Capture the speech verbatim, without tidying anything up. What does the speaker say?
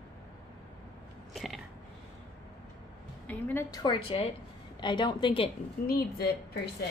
Okay. I'm gonna torch it. I don't think it needs it per se.